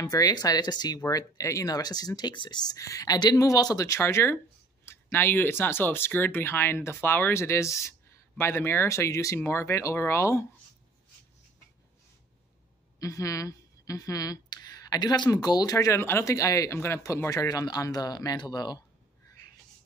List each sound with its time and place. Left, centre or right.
0.0 s speech: centre
13.0 s speech: centre